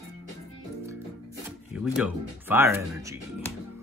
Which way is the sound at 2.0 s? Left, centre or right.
Centre.